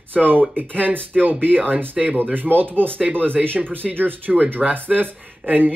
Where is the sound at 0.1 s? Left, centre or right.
Right.